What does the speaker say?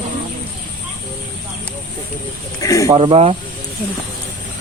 পারবা?